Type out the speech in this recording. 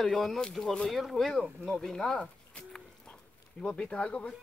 Yo solo oí el ruido, no vi nada. ¿Y vos viste algo, pues?